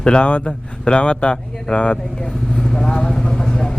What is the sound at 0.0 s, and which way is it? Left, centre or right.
Speech, left.